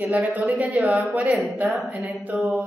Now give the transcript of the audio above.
La Católica llevaba 40 en estos.